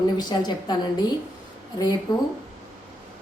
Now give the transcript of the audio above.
కొన్ని విషయాలు చెప్తానండి. రేపు.